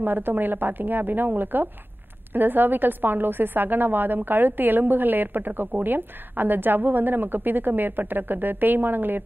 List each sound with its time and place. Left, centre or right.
0.0 s a woman's voice: right